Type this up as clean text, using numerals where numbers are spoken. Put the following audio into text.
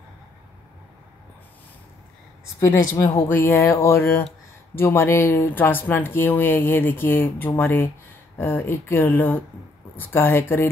Spinach में हो गई है। और जो हमारे ट्रांसप्लांट किए हुए हैं, ये देखिए जो हमारे एक उसका है करेले।